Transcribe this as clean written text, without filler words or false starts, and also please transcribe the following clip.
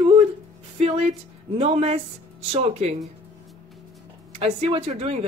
Feel it, no mess, choking. I see what you're doing.